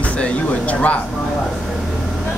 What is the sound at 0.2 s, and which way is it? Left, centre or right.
Speech, left.